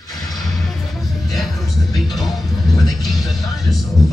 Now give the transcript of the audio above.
Then comes the big bone room where they keep the dinosaur.